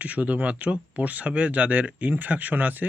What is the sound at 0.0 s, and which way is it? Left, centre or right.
Speech, right.